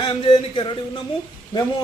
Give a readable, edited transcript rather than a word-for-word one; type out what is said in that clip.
న్యాయం చేయడానికి రెడీ ఉన్నాము మేము.